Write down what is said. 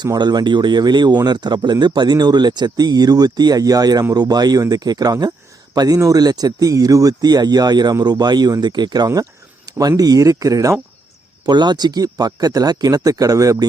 Model வண்டியுடைய விலை owner தரப்புலேருந்து 11,25,000 ரூபாய் வந்து கேட்குறாங்க. 11,25,000 ரூபாய் வந்து கேட்குறாங்க. வண்டி இருக்கிற இடம் பொள்ளாச்சிக்கு பக்கத்தில் கிணத்துக்கடவு.